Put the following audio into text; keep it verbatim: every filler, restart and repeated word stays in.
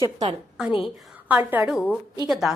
చెప్తాను అని అంటాడు ఇక.